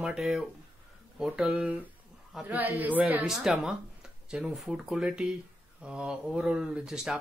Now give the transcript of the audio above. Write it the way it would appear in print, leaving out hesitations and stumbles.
માટે હોટલ આપી હતી રોયલ વિસ્ટામાં, જેનું food quality overall just.